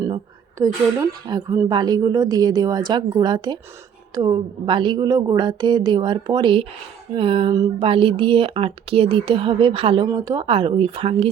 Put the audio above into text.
তো চলুন এখন বালিগুলো দিয়ে দেওয়া যাক গোড়াতে। তো বালিগুলো গোড়াতে দেওয়ার পরে বালি দিয়ে আটকিয়ে দিতে হবে ভালো মতো। আর ওই ফাঙ্গি।